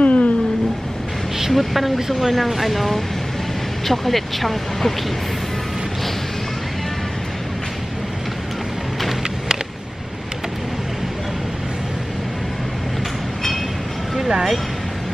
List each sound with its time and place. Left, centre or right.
0.0 s a sound: left
1.5 s speech: centre
14.1 s vehicle: centre